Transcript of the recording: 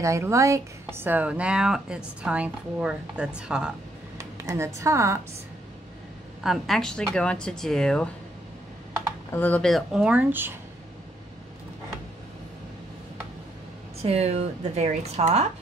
I like. So now it's time for the top. And the tops, I'm actually going to do a little bit of orange to the very top.